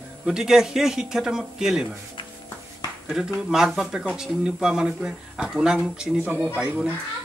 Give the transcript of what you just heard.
গতিকে সেই শিক্ষাটো আমাক কেলে বাৰু? সেইটোতো মাক বাপেকক চিনি নোপোৱা মানুহটোৱে আপোনাক মোক চিনি পাব পাৰিবনে?